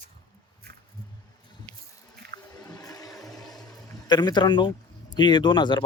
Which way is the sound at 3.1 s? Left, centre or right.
Centre.